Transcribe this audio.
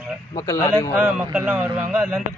மக்கள்லாம் அதிகமாக மக்கள்லாம் வருவாங்க. அதுலேருந்து.